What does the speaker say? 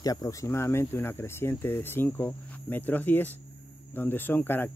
Aproximadamente una creciente de 5 metros 10, donde son